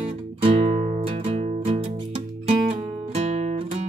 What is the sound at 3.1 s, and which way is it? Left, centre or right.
Guitar, right.